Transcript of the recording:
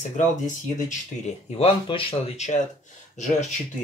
Сыграл здесь ед4. Иван точно отвечает gh4.